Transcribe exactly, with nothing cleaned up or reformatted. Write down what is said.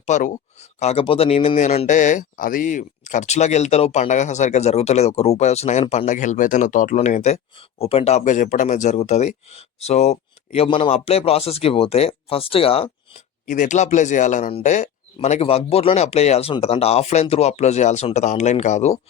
చెప్పరు. కాకపోతే నేనేంది అని అంటే అది ఖర్చులకు వెళ్తారో పండగ సరిగ్గా జరుగుతలేదు. ఒక రూపాయి వచ్చినా కానీ పండగ హెల్ప్ అవుతున్న తోటలో నేనైతే ఓపెన్ టాప్గా చెప్పడం అయితే జరుగుతుంది. సో ఇక మనం అప్లై ప్రాసెస్కి పోతే ఫస్ట్గా ఇది ఎట్లా అప్లై చేయాలని అంటే మనకి వక్ఫ్ బోర్డ్లోనే అప్లై చేయాల్సి ఉంటుంది. అంటే offline through apply చేయాల్సి ఉంటుంది, ఆన్లైన్ కాదు.